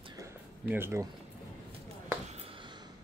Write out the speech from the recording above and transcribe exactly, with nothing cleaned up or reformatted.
Между.